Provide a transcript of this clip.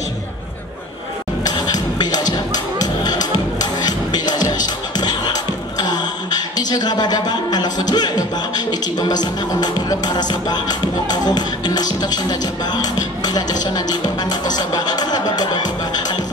Bila jasho. DJ Grabadaba, alafu cheza doba. Ikibamba sana unakula mara saba. Uokovu inashika kushinda jaba. Bila jasho na jibamba niko soba. Ala baba baba baba. Alafu.